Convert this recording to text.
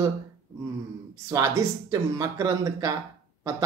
स्वादिष्ट मकरंद का पता।